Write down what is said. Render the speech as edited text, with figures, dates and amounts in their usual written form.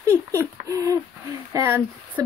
And some